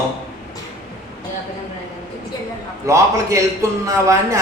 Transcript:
లోపలికి వెళ్తున్న వాడిని.